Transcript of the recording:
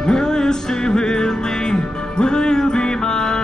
Will you stay with me? Will you be my